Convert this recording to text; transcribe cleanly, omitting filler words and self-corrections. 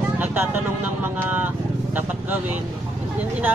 Nagtatanong ng mga dapat gawin.